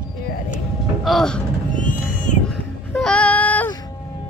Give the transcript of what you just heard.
You ready? Oh.